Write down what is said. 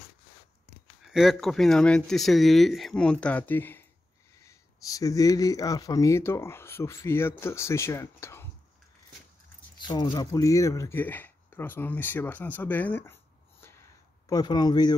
Ecco finalmente i sedili montati. Sedili Alfa Mito su Fiat 600. Sono da pulire perché però sono messi abbastanza bene. Poi farò un video.